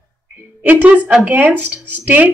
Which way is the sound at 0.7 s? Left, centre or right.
Right.